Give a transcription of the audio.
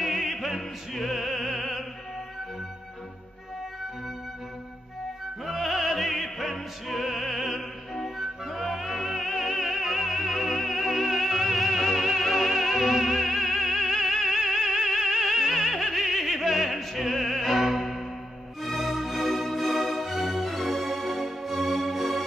Di pensier, e di pensier, e di pensier.